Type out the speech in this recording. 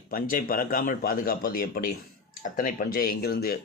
பஞ்சை பறக்காமல் பாதுகாப்பது எப்படி? அத்தனை பஞ்சை எங்கிருந்து?